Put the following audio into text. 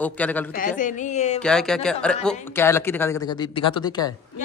ओ क्या निकाल रही थी? पैसे नहीं, ये क्या है, क्या, क्या? अरे वो क्या है लक्की, दिखा, दिखा, दिखा, दिखा तो दे क्या है।